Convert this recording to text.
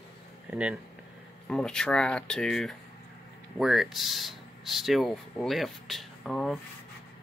And then I'm going to try to where it's still left on.